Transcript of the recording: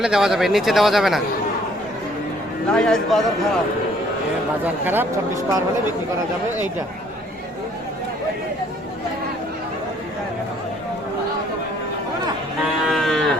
দেওয়া যাবে, নিচে দেওয়া যাবে না। নাই, আজ বাজার খারাপ। বাজার খারাপ, 26 পার হলে বিক্রি করা যাবে এইটা।